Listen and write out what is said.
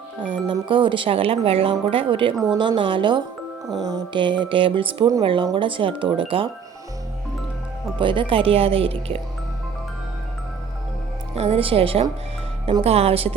നമുക്ക് ഒരു ശകലം വെള്ളം കൂടെ, ഒരു 3-4 ടേബിൾ സ്പൂൺ വെള്ളവും കൂടെ ചേർത്ത് കൊടുക്കാം. അപ്പോൾ ഇത് കരിയാതെ ഇരിക്കും. അതിനുശേഷം നമുക്ക് ആവശ്യത്തിന്.